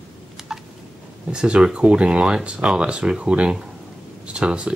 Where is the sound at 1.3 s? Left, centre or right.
Centre.